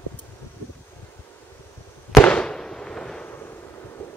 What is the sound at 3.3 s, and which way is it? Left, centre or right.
Artillery fire, left.